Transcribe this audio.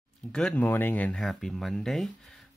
Good morning and happy Monday.